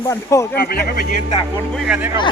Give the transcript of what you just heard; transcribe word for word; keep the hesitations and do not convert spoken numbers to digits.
บ้านโพกัน ไปยังก็ไปยืนตากฝนคุยกันเนี่ยครับ